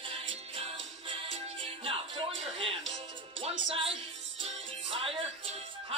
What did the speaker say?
Now throw your hands to one side, higher, higher.